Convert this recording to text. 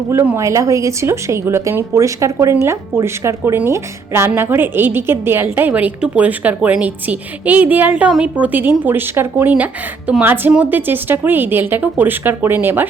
গুলো ময়লা হয়ে গেছিলো, সেইগুলোকে আমি পরিষ্কার করে নিলাম। পরিষ্কার করে নিয়ে রান্নাঘরের এই দিকের দেয়ালটা এবার একটু পরিষ্কার করে নিচ্ছি। এই দেয়ালটাও আমি প্রতিদিন পরিষ্কার করি না, তো মাঝে মধ্যে চেষ্টা করি এই দেয়ালটাকেও পরিষ্কার করে নেবার।